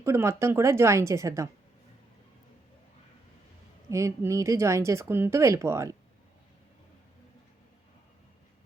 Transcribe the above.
ఇప్పుడు మొత్తం కూడా జాయిన్ చేసేద్దాం. నీట్గా జాయిన్ చేసుకుంటూ వెళ్ళిపోవాలి.